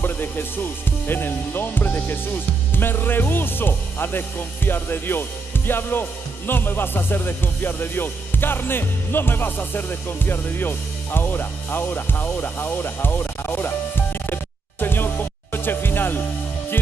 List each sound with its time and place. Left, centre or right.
0.0 s music: left